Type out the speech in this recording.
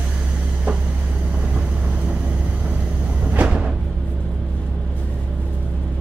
(no speech)